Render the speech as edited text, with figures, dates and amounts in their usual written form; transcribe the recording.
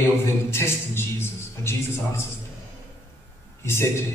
Of them testing Jesus, but Jesus answers them. He said to